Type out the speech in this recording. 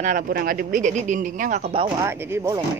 Karena dapurnya nggak dibeli, jadi dindingnya nggak kebawa, jadi bolong.